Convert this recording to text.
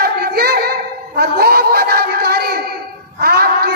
दीजिए और वो पदाधिकारी आपकी।